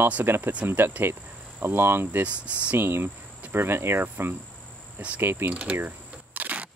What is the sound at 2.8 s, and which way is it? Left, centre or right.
Cricket, right.